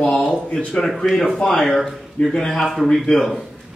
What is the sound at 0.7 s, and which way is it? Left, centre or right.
Speech, centre.